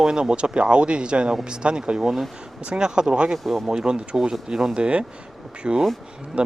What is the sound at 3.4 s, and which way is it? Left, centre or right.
Speech, centre.